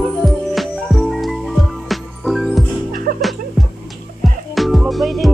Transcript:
Mabay din.